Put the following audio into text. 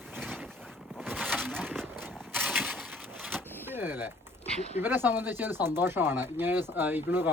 പിന്നെ ഇവരെ സംബന്ധിച്ച് ഒരു സന്തോഷമാണ് ഇങ്ങനെ ഇഗ്ലു.